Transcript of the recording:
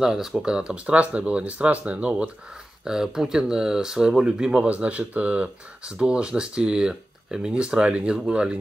Знаю, насколько она там страстная была, не страстная, но вот Путин своего любимого, значит, с должности министра